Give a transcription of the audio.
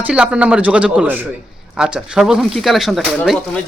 চাইলে আপনার নাম্বারে যোগাযোগ করলে হবে। অবশ্যই। আচ্ছা, সর্বপ্রথম কি কালেকশন দেখাবেন ভাই? প্রথমে।